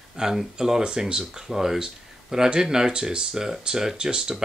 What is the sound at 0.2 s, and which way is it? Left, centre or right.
Speech, centre.